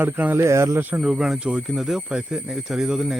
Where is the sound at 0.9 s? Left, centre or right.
Centre.